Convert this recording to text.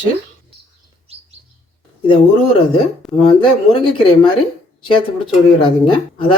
இதை உருவுறது நம்ம வந்து முருங்கைக்கீரை மாதிரி சேர்த்து பிடிச்சி உருவிடாதீங்க.